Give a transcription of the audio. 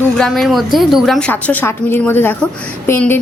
2 গ্রামের মধ্যে, 2 গ্রাম 760 মিলির মধ্যে দেখো পেন্ডেন্ট।